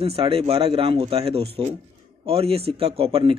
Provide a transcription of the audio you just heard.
12.5 ग्राम होता है दोस्तों। और ये सिक्का कॉपर।